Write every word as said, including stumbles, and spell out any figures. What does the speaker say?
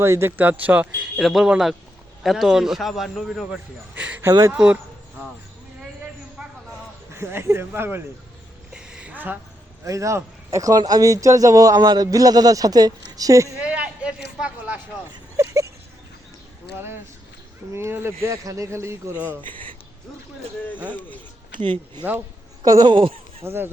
দেখতে পাচ্ছ, এটা বলবো না এত। সাভার নবীনগর থেকে। হেমায়তপুর। হ্যাঁ, পাগলি এই যাও। এখন আমি চলে যাব আমার বিল্লা দাদার সাথে। সে তুমি হলে বেখানে খালি ই করো। কি? যাও। কথা।